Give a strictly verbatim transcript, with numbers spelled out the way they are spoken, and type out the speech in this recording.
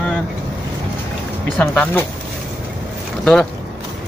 Pisang tanduk. Betul.